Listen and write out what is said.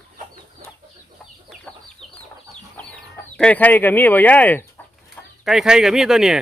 ไก่ไข่ก็มีบ่ยาย ไก่ไข่ก็มีตัวนี้